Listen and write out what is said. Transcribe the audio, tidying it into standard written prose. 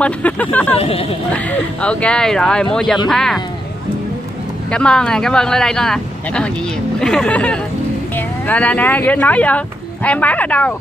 Mình. Ok rồi, mua giùm ha. Cảm ơn nè, cảm ơn lên đây luôn nè. Dạ, cảm ơn chị nhiều. Nè nè nè, nói vô. Em bán ở đâu?